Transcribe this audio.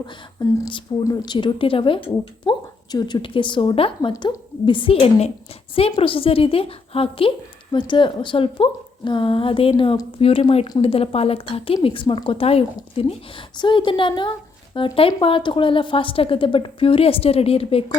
ಒಂದು ಸ್ಪೂನು ಚಿರೋಟಿ ರವೆ, ಉಪ್ಪು, ಚೂರು ಚುಟಿಕೆ ಸೋಡಾ ಮತ್ತು ಬಿಸಿ ಎಣ್ಣೆ. ಸೇಮ್ ಪ್ರೊಸೀಜರ್ ಇದೆ. ಹಾಕಿ ಮತ್ತು ಸ್ವಲ್ಪ ಅದೇನು ಪ್ಯೂರಿ ಮಾಡಿ ಇಟ್ಕೊಂಡಿದ್ದೆಲ್ಲ ಪಾಲಕ್ ಹಾಕಿ ಮಿಕ್ಸ್ ಮಾಡ್ಕೋತಾ ಹೋಗ್ತೀನಿ. ಸೊ ಇದು ನಾನು ಟೈಮ್ ಭಾಳ ತೊಗೊಳ್ಳಲ್ಲ, ಫಾಸ್ಟ್ ಆಗುತ್ತೆ. ಬಟ್ ಪ್ಯೂರಿ ಅಷ್ಟೇ ರೆಡಿ ಇರಬೇಕು.